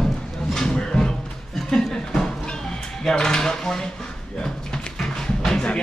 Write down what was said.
You gotta warm it up for me? Yeah. Thanks again.